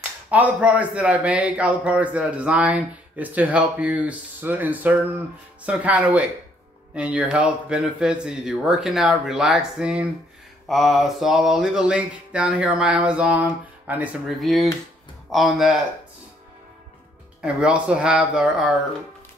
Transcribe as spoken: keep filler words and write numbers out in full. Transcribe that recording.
All the products that I make, all the products that I design is to help you in certain, some kind of way in your health benefits, either you're working out, relaxing. Uh, so I'll, I'll leave a link down here on my Amazon. I need some reviews on that. And we also have our, our